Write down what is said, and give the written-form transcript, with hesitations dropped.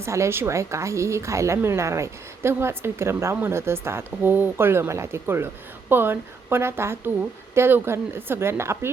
झाल्याशिवाय काहीही खायला मिळणार नाही. तेव्हाच विक्रमराव म्हणत असतात, हो कळलं मला, ते कळलं, पण आता तू त्या दोघांना सगळ्यांना आपल्या.